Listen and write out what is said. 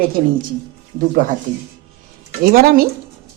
মেখে নিয়েছি দুটো হাতেই। এবার আমি